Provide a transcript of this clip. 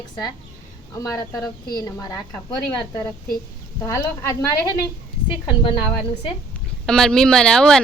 અમારા તરફથી ને અમારા આખા પરિવાર તરફથી. તો હાલો, આજ મારે હે ને શ્રીખંડ બનાવવાનું છે. અમારા મહેમાન આવવાના.